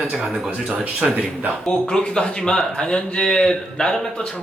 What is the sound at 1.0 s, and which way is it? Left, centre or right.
Speech, centre.